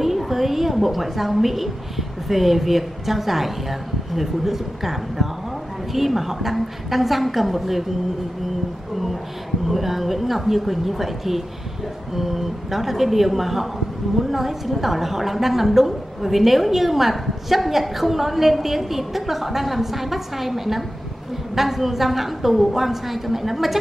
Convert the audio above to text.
Với Bộ Ngoại giao Mỹ về việc trao giải người phụ nữ dũng cảm đó, khi mà họ đang giam cầm một người Nguyễn Ngọc Như Quỳnh như vậy thì đó là cái điều mà họ muốn nói, chứng tỏ là họ đang làm đúng. Bởi vì nếu như mà chấp nhận không nói lên tiếng thì tức là họ đang làm sai, bắt sai mẹ Nấm, đang giam hãm tù oan sai cho mẹ Nấm. Mà chắc.